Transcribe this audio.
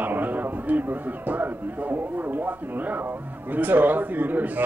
Defensive strategy. So what we're watching now. It's all right.